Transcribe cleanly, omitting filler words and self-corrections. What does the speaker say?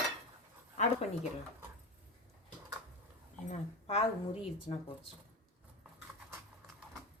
அடுப்பு பண்ணிக்கிறலாம். ஏன்னா பாகு முறியிடுச்சுன்னா போச்சு.